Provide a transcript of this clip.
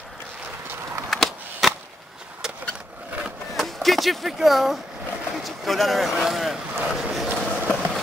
Get your freak on. Go down the ramp, go down the ramp.